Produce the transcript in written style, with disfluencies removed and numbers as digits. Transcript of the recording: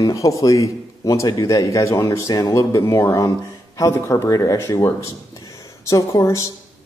And hopefully, once I do that, you guys will understand a little bit more on how the carburetor actually works. So of course,